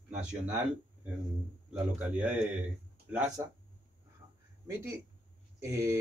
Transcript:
Nacional en la localidad de Plaza. Ajá. Miti,